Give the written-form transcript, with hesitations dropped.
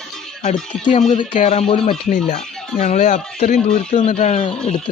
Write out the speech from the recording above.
അടുത്തേക്ക് നമുക്ക് കയറാൻ പോലും പറ്റണില്ല. ഞങ്ങൾ അത്രയും ദൂരത്ത് നിന്നിട്ടാണ് എടുത്തത്.